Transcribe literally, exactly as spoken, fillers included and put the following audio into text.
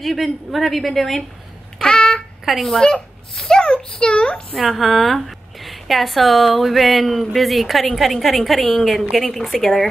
You been? What have you been doing? Uh, cutting what? Uh-huh. Yeah, so we've been busy cutting, cutting, cutting, cutting, and getting things together.